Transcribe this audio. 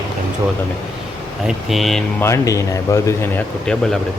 એમ જુઓ તમે, અહીંથી માંડીને બધું છે ને આખું ટેબલ આપણે.